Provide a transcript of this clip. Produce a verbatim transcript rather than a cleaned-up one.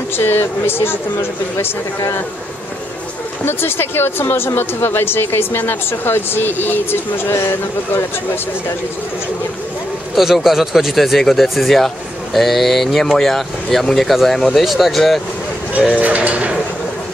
Czy myślisz, że to może być właśnie taka, no coś takiego, co może motywować, że jakaś zmiana przychodzi i coś może nowego, lepszego się wydarzyć w drużynie? To, że Łukasz odchodzi, to jest jego decyzja, nie moja. Ja mu nie kazałem odejść, także